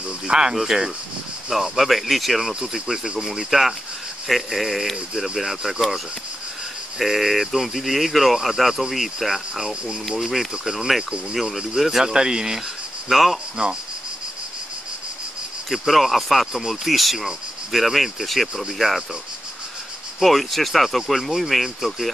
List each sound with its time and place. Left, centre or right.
0.3 s speech: centre
1.6 s speech: centre
7.0 s speech: centre
13.1 s speech: centre
13.6 s insect: right
15.7 s speech: centre
20.2 s speech: centre